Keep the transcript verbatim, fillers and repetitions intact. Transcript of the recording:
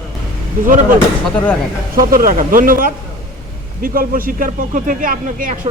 জোরে বলবেন। সতেরো টাকা। সতেরো টাকা। ধন্যবাদ। বিকল্প শিক্ষার পক্ষ থেকে আপনাকে একশো।